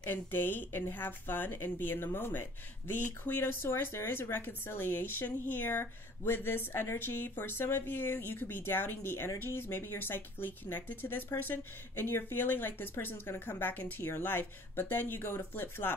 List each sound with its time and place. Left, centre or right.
0.0 s speech: left